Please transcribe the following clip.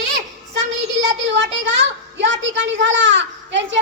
सांगली जिल्ह्यातील वाटेगाव या ठिकाणी झाला. त्यांचे.